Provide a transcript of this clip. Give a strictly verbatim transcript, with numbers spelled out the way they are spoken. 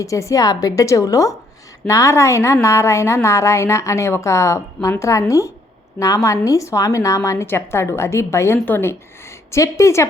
చేసి ఆ బిడ్డ చెవిలో నారాయణ నారాయణ నారాయణ అనే ఒక మంత్రాన్ని, నామాన్ని, స్వామి నామాన్ని చెప్తాడు. అది భయంతోనే చెప్పి చెప్ప.